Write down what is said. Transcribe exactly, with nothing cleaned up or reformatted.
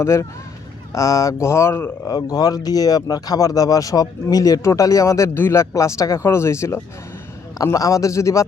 আমাদের ঘর ঘর দিয়ে আপনার খাবার দাবার সব মিলিয়ে টোটালি আমাদের দুই লাখ প্লাস টাকা খরচ হয়েছিল। আমরা আমাদের যদি।